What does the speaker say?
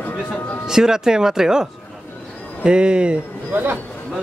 शिवरात्रिमा मात्रै हो? ए।